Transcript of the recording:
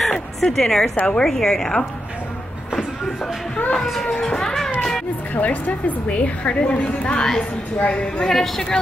To dinner, so we're here now. Hi. This color stuff is way harder than I thought. Oh my god, I have sugar.